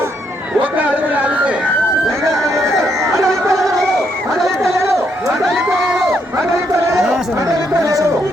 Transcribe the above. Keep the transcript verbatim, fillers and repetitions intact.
ఒక అడుగు లాగితే. అడలిస్తలేదు, అడలిస్తలేదు, అడలిస్తలేదు, అడలిస్తలేదు, అడలిస్తలేదు.